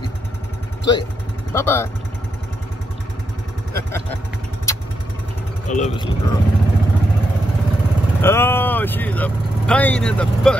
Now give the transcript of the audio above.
See ya. Bye-bye. I love this little girl. Oh, she's a pain in the butt.